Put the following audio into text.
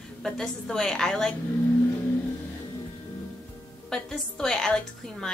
But this is the way I like to clean my